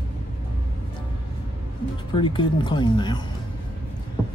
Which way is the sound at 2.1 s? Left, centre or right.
Centre.